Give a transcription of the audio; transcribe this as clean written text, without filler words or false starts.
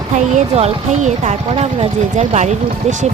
খাইয়ে জল খাইয়ে তারপর আমরা যে যার বাড়ির উদ্দেশ্যে।